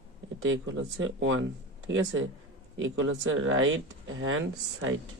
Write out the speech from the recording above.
এটা ইকুয়াল হচ্ছে 1, ঠিক আছে? ইকুয়াল হচ্ছে right hand side.